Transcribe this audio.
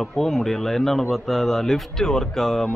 போக முடியல. என்னன்னு பார்த்தா லிஃப்ட் ஒர்க் ஆகாமல்.